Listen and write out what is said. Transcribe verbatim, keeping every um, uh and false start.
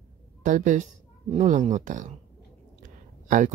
Tal vez no lo han notado. Al